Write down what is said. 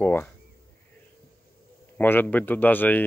Может быть, тут даже и